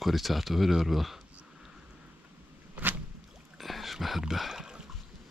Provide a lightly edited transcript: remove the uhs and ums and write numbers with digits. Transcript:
Kukoricát a vödörből, és mehet be.